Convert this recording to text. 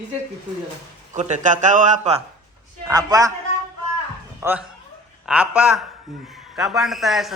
कुठे का का हो आपा? आपा, ओ, आपा, का भांडताय?